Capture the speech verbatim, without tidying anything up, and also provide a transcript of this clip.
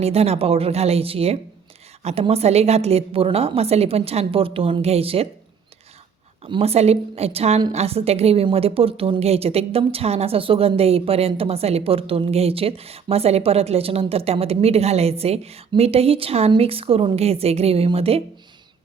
धना पावडर घालायची आहे. आता मसाले घातलेत पूर्ण, मसाले पण छान परतून घ्यायचेत. मसाले छान असं त्या ग्रेव्हीमध्ये परतून घ्यायचेत, एकदम छान असा सुगंध येईपर्यंत मसाले परतून घ्यायचेत. मसाले परतल्याच्या नंतर त्यामध्ये मीठ घालायचे, मीठही छान मिक्स करून घ्यायचे ग्रेव्हीमध्ये.